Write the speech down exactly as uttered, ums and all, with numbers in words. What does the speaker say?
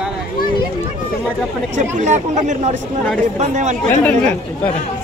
ఈ సింహాద్రప్పనికి చెప్పులు లేకుండా మీరు నడుస్తున్నారు, ఇబ్బంది ఏమనిపించలేదు?